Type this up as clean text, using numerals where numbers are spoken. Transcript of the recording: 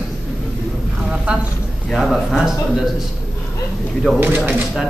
Aber fast. Ja, aber fast. Und das ist, ich wiederhole, ein Stand.